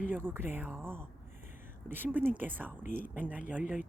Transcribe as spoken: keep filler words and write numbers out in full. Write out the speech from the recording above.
열려고 그래요. 우리 신부님께서 우리 맨날 열려.